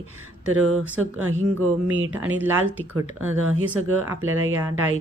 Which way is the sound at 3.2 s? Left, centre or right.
Right.